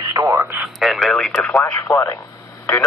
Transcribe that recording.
Storms and may lead to flash flooding. Do